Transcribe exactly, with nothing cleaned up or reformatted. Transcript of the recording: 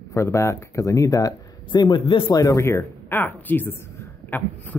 for the back because I need that. Same with this light over here. Ah, Jesus. Ow.